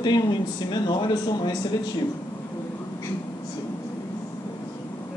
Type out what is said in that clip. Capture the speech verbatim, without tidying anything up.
Tenho um índice menor, eu sou mais seletivo.